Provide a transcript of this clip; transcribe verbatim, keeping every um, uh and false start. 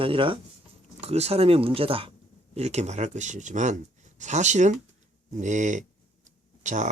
아니라 그 사람의 문제다, 이렇게 말할 것이지만 사실은 내 자아.